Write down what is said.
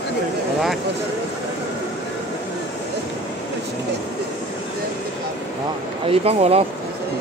好来。好，阿姨帮我喽。